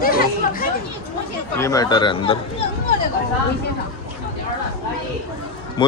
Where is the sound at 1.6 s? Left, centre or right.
Centre.